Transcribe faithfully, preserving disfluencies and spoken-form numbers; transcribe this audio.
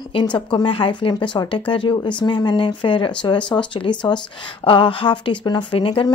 इन सबको मैं high flame पे सॉटे कर रही हूँ। इसमें मैंने फिर soya sauce, chilli sauce, half teaspoon of vinegar।